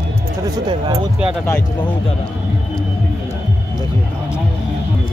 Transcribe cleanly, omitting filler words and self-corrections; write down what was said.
छथि सुते। बहुत प्यार टटाइ छै, बहुत ज्यादा। देखियौ।